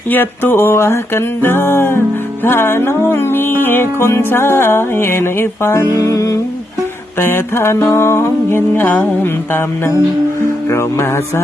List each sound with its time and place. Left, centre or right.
0.1 s music: left
5.9 s music: left
7.2 s music: left